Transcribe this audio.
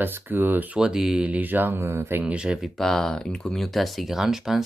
Parce que soit les gens, enfin, j'avais pas une communauté assez grande, je pense.